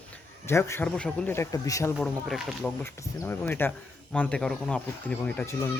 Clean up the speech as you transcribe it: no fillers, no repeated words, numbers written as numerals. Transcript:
যাই হোক, সর্বসাকুল্যে এটা একটা বিশাল বড় মাপের একটা ব্লকবাস্টার সিনেমা এবং এটা মানতে কারো কোনো আপত্তি নেই। এবং এটা ছিল।